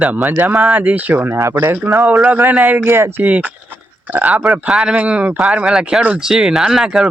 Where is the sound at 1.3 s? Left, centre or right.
Right.